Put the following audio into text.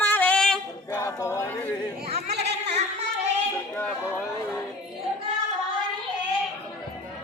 అమ్మవే, అమ్మల కన్నా అమ్మవే, దుర్గా భవానివే.